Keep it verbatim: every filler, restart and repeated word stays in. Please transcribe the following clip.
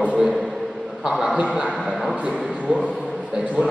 Nguyện hoặc là thinh lặng để nói chuyện với Chúa, để Chúa.